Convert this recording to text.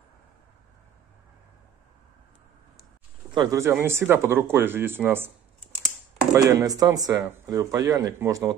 Так, друзья, ну не всегда под рукой же есть у нас паяльная станция, либо паяльник. Можно вот